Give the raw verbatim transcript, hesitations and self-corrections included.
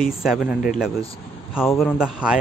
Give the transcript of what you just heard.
seven hundred levels. However, on the higher